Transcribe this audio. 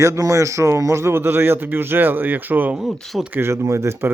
Я думаю, що, можливо, навіть я тобі вже, якщо, ну, сфоткаєш, я думаю, десь перед.